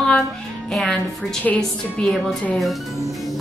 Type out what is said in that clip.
And for Chase to be able to